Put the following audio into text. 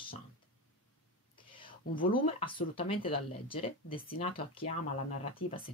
Un volume assolutamente da leggere, destinato a chi ama la narrativa.